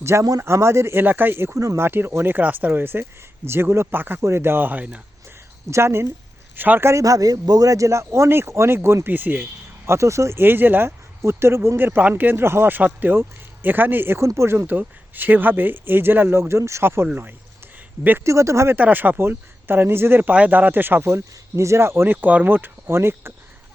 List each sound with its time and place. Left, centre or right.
0.0 s speech: right
1.0 s speech: right
5.7 s speech: right
6.9 s speech: right
9.0 s speech: right
18.2 s speech: right
18.8 s speech: right
20.3 s speech: right
21.1 s speech: right